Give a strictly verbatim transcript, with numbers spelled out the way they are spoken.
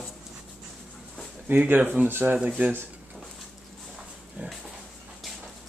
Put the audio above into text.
I need to get it from the side like this. Yeah.